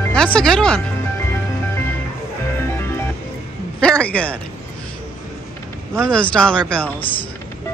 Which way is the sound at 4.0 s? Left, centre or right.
Centre.